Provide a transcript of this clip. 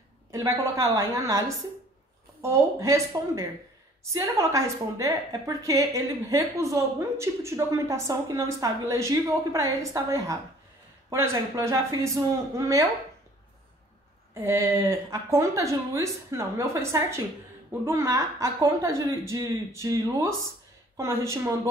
Ele vai colocar lá em análise ou responder. Se ele colocar responder, é porque ele recusou algum tipo de documentação que não estava ilegível ou que para ele estava errado. Por exemplo, eu já fiz o meu, a conta de luz, não, o meu foi certinho. O do Mar, a conta de luz, como a gente mandou.